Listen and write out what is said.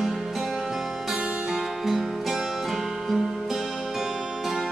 (no speech)